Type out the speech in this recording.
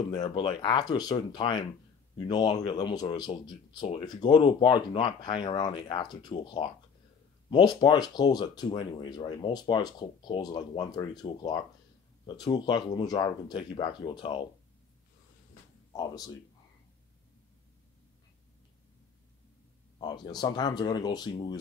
There, but like after a certain time, you no longer get limo service. So if you go to a bar, do not hang around after 2 o'clock. Most bars close at 2 anyways, right? Most bars close at like 1:30, 2 o'clock. At 2 o'clock, the limo driver can take you back to your hotel. Obviously. And sometimes they're going to go see movies.